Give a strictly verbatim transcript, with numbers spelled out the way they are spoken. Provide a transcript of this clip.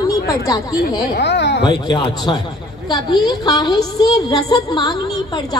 पड़ जाती है। भाई क्या अच्छा है। कभी ख्वाहिश से रसद मांगनी पड़ जाती।